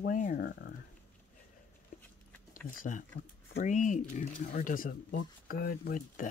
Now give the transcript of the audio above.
Where? Does that look great? Or does it look good with